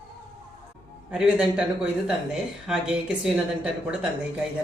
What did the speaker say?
ಅರಿವೆ ದಂಟನ್ನು ಕೊಯ್ದು ತಂದೆ, ಹಾಗೆ ಕೆಸುವಿನ ದಂಟನ್ನು ಕೂಡ ತಂದೆ. ಈಗ ಇದನ್ನು.